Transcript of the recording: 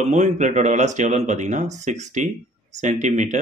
Moving பிளேட்டோட velocity எவ்வளோன்னு பார்த்தீங்கன்னா 60 centimetre.